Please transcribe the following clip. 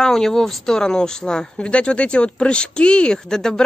У него в сторону ушла. Видать, вот эти вот прыжки их до добра.